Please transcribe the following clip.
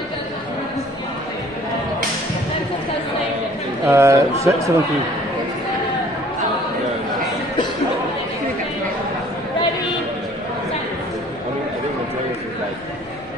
7-3. Ready, set. I mean, I think Mateus is like.